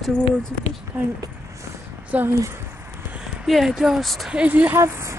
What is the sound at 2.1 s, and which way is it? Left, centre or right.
Speech, right.